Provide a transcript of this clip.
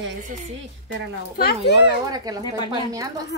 Eso sí, pero bueno, yo a la hora que la estoy palmeando.